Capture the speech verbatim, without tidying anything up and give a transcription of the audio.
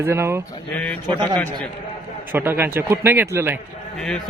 त्याचं नाव? हे छोटा कांच्या. छोटा कांचा. कुठनं घेतलेला आहे? हे.